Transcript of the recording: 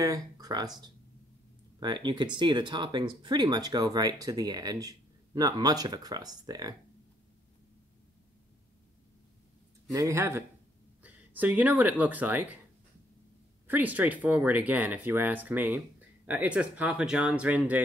Crust. But you could see the toppings pretty much go right to the edge. Not much of a crust there. And there you have it. So you know what it looks like. Pretty straightforward again, if you ask me. It's a Papa John's rendition.